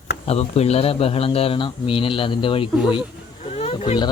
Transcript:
അപ്പോൾ പിള്ളേരെ ബഹളം കാരണം മീനെല്ലാം അതിന്റെ വഴിക്ക് പോയി. പിള്ളേർ.